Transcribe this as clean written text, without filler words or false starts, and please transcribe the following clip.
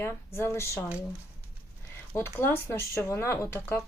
Я залишаю. От класно, що вона отака.